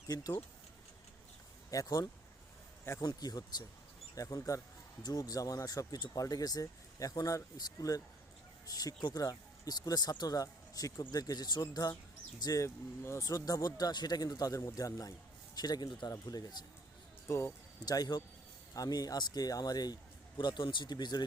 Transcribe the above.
কিন্তু এখন এখন কি হচ্ছে? এখনকার যুগ জামানা সব কিছু পাল্টে গেছে। এখন আর স্কুলের শিক্ষকরা, স্কুলের ছাত্ররা শিক্ষকদেরকে যে শ্রদ্ধা, যে শ্রদ্ধাবোধটা, সেটা কিন্তু তাদের মধ্যে আর নাই, সেটা কিন্তু তারা ভুলে গেছে। তো যাই হোক, আমি আজকে আমার এই পুরাতন স্মৃতি বিজড়িত।